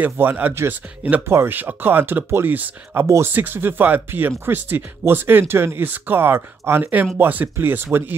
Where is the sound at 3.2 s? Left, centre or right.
Right.